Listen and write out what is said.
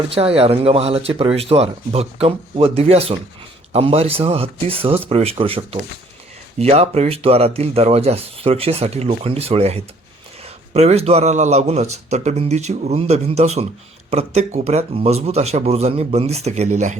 च्या या रंगमहालाचे प्रवेशद्वार भक्कम व दिव्य असून अंबारीसह हत्ती सहज प्रवेश करू शकतो. या प्रवेशद्वारातील दरवाजास सुरक्षेसाठी लोखंडी सोळे आहेत. प्रवेशद्वाराला लागूनच तटबंदीची रुंद भिंत असून प्रत्येक कोपऱ्यात मजबूत अशा बुरुजांनी बंदिस्त केलेले आहे.